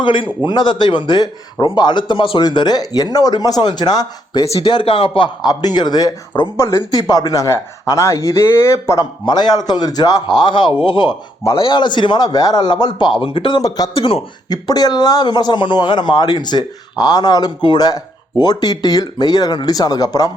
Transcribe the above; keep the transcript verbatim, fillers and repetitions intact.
உன்னதத்தை வந்து ரொம்ப அழுத்தமாக சொல்லியிருந்தாரு. என்ன ஒரு விமர்சனம் வந்துச்சுன்னா, பேசிட்டே இருக்காங்கப்பா அப்படிங்கிறது ரொம்ப லென்த்திப்பா அப்படின்னாங்க. ஆனால் இதே படம் மலையாளத்தில் வந்துருச்சுன்னா, ஆஹா ஓஹோ, மலையாள சினிமானா வேற லெவல்ப்பா, அவங்ககிட்ட நம்ம கற்றுக்கணும், இப்படியெல்லாம் விமர்சனம் பண்ணுவாங்க நம்ம ஆடியன்ஸு. ஆனாலும் கூட ஓடிடியில் மெய்யழகன் ரிலீஸ் ஆனதுக்கப்புறம்.